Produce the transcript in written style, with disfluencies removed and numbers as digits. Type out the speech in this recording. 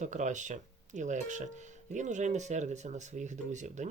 Краще і легше. Він уже й не сердиться на своїх друзів. До